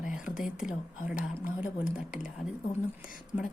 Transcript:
ഹൃദയത്തിലോ അവരുടെ ആത്മാവിലോ പോലും തട്ടില്ല. അത് ഒന്നും നമ്മുടെ.